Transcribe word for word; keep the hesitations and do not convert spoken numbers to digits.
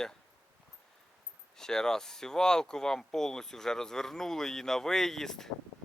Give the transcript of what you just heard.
Ще раз сівалку вам повністю вже розвернули її на виїзд.